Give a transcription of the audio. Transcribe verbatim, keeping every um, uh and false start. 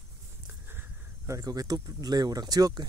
Đây, có cái túp lều đằng trước ấy.